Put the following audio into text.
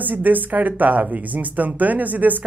E descartáveis, instantâneas e descartáveis.